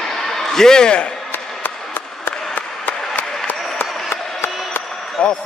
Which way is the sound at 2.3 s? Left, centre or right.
Left.